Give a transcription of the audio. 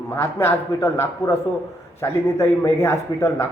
महात्म्या hospital Nagpur असो, शालिनीताई Meghe hospital.